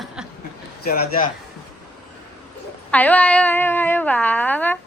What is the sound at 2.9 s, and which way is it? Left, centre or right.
Speech, centre.